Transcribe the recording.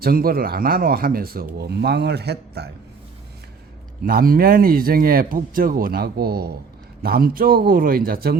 정벌을 안 하노 하면서 원망을 했다. 남면이정에 북적 원하고 남쪽으로 이제.